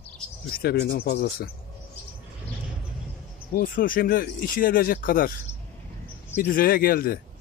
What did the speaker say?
Üçte birinden fazlası. Bu su şimdi içilebilecek kadar bir düzeye geldi.